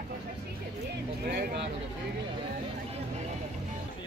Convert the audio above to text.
Hombre, claro que sí.